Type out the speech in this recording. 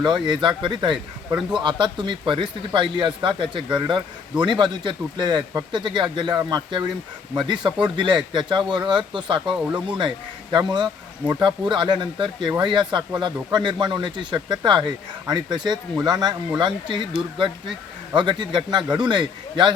मुलं ये जा करीत आहेत, परंतु आता तुम्ही परिस्थिती पाहिली असता त्याचे गर्डर दोन्ही बाजूचे तुटलेले आहेत. फक्त जे गेल्या मागच्या वेळी मधी सपोर्ट दिले आहेत त्याच्यावर तो साकव अवलंबून आहे. त्यामुळं मोठा पूर आल्यानंतर केव्हाही या साकवाला धोका निर्माण होण्याची शक्यता आहे आणि तसेच मुलांचीही दुर्घटित अघटित घटना घडू नये या.